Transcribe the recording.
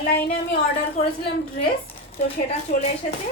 অনলাইনে আমি অর্ডার করেছিলাম ড্রেস, তো সেটা চলে এসেছে।